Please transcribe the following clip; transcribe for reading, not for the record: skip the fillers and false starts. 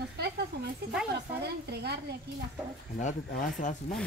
Nos presta su mesita para poder entregarle aquí las cosas. Avanza, avanza su mano.